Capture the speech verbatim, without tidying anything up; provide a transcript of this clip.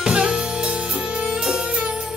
(no speech)